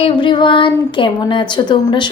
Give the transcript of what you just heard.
Everyone, কেমন আছো তোমরা?